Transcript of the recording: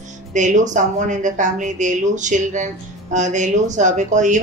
They lose someone in the family, they lose children, they lose because even.